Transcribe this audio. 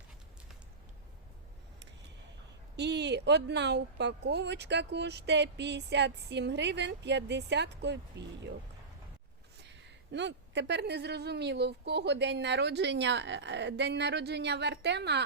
І одна упаковочка коштує 57 гривень 50 копійок. Ну, тепер не зрозуміло, в кого день народження, день народження в Артема.